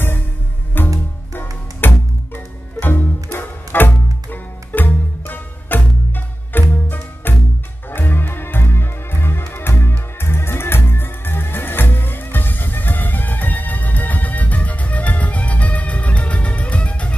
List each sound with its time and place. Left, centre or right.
0.8 s music: left